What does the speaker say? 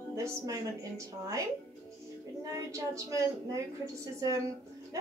This moment in time, with no judgment, no criticism, no